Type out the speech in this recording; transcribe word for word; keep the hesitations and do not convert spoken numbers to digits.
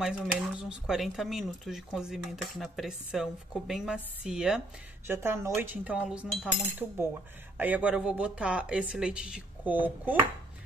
Mais ou menos uns quarenta minutos de cozimento aqui na pressão, ficou bem macia. Já tá noite, então a luz não tá muito boa. Aí agora eu vou botar esse leite de coco.